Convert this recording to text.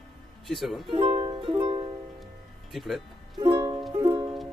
C7, D flat.